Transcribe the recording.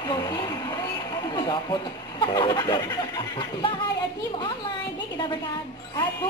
Bossing. Sapot. Bawat na. Bahay at Team Online. Take it over, Cad. At